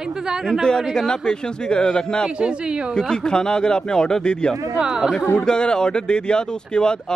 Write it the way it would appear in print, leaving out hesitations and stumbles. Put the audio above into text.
इंतजार भी करना, पेशेंस भी रखना है आपको, क्योंकि खाना अगर आपने ऑर्डर दे दिया, आपने फूड का अगर ऑर्डर दे दिया तो उसके बाद।